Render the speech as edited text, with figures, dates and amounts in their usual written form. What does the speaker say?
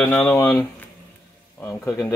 Another one. I'm cooking.